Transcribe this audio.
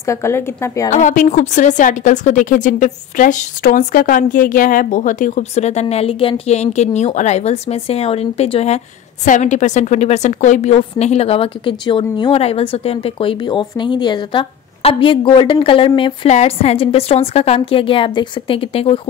इसका कलर कितना प्यारा। अब आप इन खूबसूरत से आर्टिकल्स को देखें जिन पे फ्रेश स्टोन्स का काम किया गया है, बहुत ही खूबसूरत एंड एलिगेंट। ये इनके न्यू अराइवल्स में से हैं और इन पे जो है 70% 20% कोई भी ऑफ नहीं लगा हुआ, क्योंकि जो न्यू अराइवल्स होते हैं उन पे कोई भी ऑफ नहीं दिया जाता। अब ये गोल्डन कलर में फ्लैट्स हैं जिन पे स्टोन्स का काम किया गया है। आप देख सकते हैं कितने कोई।